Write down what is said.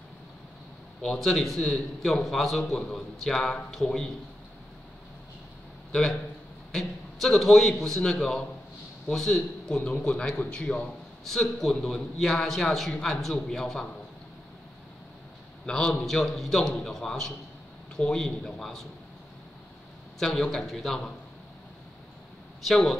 我这里是用滑鼠滚轮加拖曳，对不对？哎，这个拖曳不是那个哦，不是滚轮滚来滚去哦，是滚轮压下去按住不要放哦。然后你就移动你的滑鼠，拖曳你的滑鼠，这样有感觉到吗？像我。